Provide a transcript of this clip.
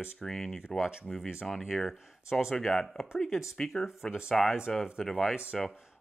Screen. You could watch movies on here. It's also got a pretty good speaker for the size of the device. So